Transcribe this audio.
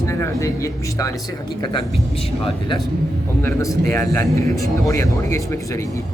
Herhalde 70 tanesi hakikaten bitmiş haldeler. Onları nasıl değerlendiririm? Şimdi oraya doğru geçmek üzereyim. İlk.